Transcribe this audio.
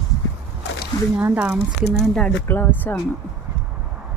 ഇത് ഞാൻ താമസിക്കുന്നതിന്റെ അടുക്കള വശമാണ്.